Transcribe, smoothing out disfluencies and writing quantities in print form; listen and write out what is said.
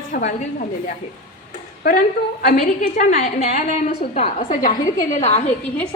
हवालदिल झालेले आहेत. परंतु अमेरिकेच्या न्यायालयानं सुद्धा असं जाहीर केलेलं आहे की हे.